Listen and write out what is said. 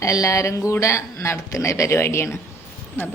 എല്ലാവരും കൂടെ നടത്തുന്ന പരിപാടിയാണ്. അപ്പോൾ.